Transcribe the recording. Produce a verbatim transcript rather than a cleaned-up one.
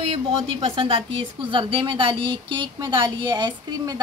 तो ये बहुत ही पसंद आती है। इसको जर्दे में डालिए, केक में डालिए, आइसक्रीम में।